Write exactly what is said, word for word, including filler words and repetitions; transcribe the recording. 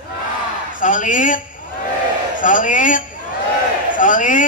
Solid, solid, solid.